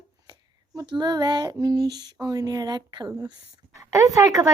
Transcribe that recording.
Mutlu ve miniş oynayarak kalınız. Evet arkadaşlar.